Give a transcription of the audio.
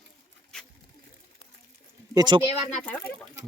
એ છોક બે વાર ના થાય હો બેટા.